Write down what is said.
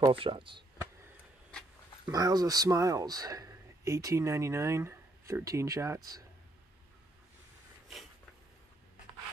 12 shots. Miles of Smiles, $18.99, 13 shots.